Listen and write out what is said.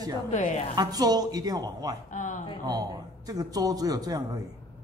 对啊。啊，粥一定要往外。哦，这个粥只有这样而已。